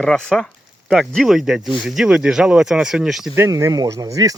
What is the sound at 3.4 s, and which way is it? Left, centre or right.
Speech, right.